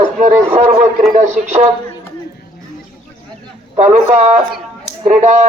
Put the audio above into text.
असणारे सर्व क्रीडा शिक्षक, तालुका क्रीडा.